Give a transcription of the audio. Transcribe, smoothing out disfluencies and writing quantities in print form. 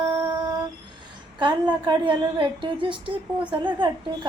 కళ్ళ కడియలు పెట్టి దిష్టి పూసలు కట్టి.